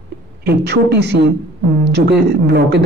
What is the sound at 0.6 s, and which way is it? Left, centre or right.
Speech, right.